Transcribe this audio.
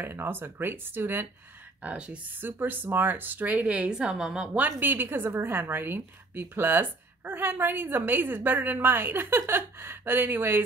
And also a great student. She's super smart, straight A's, huh, Mama? 1 B because of her handwriting, B plus. Her handwriting's amazing, it's better than mine. But anyways,